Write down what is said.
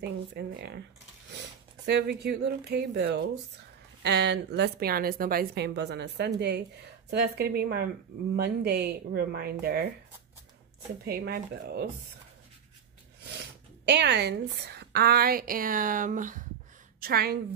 Things in there. So I have a cute little pay bills. And let's be honest, nobody's paying bills on a Sunday. So that's going to be my Monday reminder to pay my bills. And I am trying